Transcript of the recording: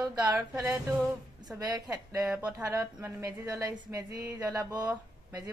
গাঁৱৰ ফালেতো চবে পথাৰত মানে মেজি জ্বলাইছে, মেজি জ্বলাব, মেজি।